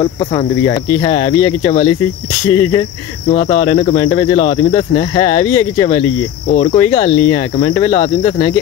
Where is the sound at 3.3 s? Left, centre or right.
Left.